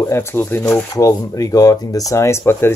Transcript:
Absolutely no problem regarding the size, but there